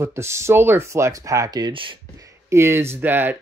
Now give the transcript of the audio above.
But the SolarFlex package is that